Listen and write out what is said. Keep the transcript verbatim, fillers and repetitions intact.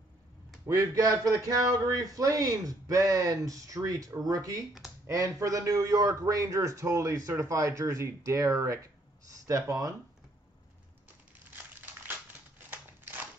We've got for the Calgary Flames, Ben Street rookie. And for the New York Rangers, totally certified jersey, Derek Stepan.